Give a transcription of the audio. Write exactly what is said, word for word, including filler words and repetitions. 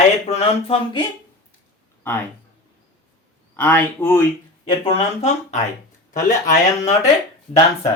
এর pronoun form কি? I. I, we এর pronoun form I. তাহলে I am not a dancer.